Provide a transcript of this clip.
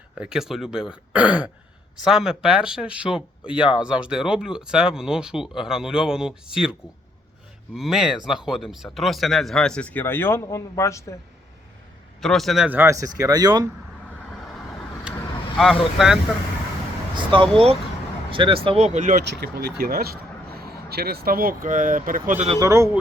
Кислолюбивих. Саме перше, що я завжди роблю, це вношу гранульовану сірку. Ми знаходимося Тростянець Гайсинський район, он, бачите. Тростянець Гайсинський район, агроцентр, ставок. Через ставок льотчики полетіли, бачите? Через ставок переходите дорогу.